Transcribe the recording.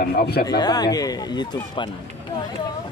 Offset nampaknya. Ya, YouTubean.